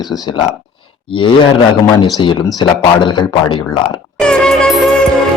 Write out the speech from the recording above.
Susheela AR Rahman இசையிலும் சில பாடல்கள் பாடியுள்ளார்.